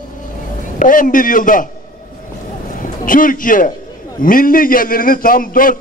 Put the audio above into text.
11 yılda Türkiye milli gelirini tam 4